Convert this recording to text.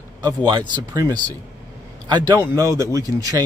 of white supremacy. I don't know that we can change.